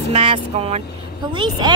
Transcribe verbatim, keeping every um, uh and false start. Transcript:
Mask on. Police.